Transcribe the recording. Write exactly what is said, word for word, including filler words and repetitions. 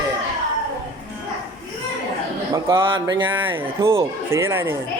มังกรเป็นไง ทูบสีอะไรนี่